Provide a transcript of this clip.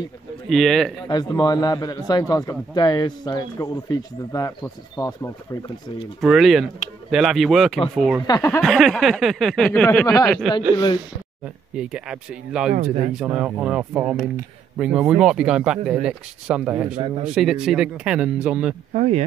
Yeah. As the Minelab, but at the same time it's got the Deus, so it's got all the features of that, plus it's fast multi-frequency. Brilliant. They'll have you working for them. Thank you very much. Thank you, Luke. Yeah, you get absolutely loads of these on our farm in Ringwell. We might be going back there next Sunday actually. We'll see the cannons on the. Oh yeah.